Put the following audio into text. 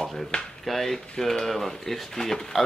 Eens even kijken, waar is die? Heb ik